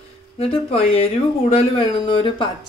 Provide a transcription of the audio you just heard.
എന്നിട്ട് എരിവ് കൂടുതൽ വേണമെന്നൊരു പച്ച